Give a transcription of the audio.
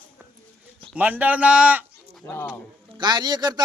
મંડળના કાર્યકર્તા.